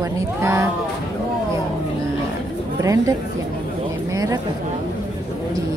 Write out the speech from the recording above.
Wanita yang branded, yang mempunyai merek di.